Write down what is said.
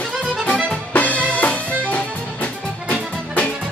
(no speech)